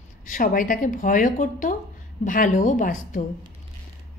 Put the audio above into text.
সবাই তাকে ভয়ও করত, ভালোও বাসত।